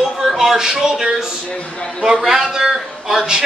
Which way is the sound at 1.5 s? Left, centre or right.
Left.